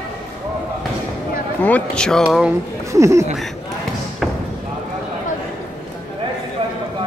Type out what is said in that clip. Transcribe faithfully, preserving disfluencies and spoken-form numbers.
Mucho.